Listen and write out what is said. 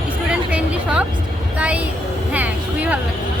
Student friendly সব, তাই হ্যাঁ, খুবই ভালো লাগছে।